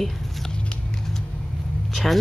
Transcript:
Chen.